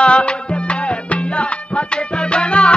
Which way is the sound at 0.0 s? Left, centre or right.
Left.